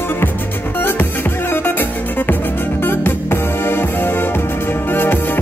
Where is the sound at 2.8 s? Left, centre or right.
Left.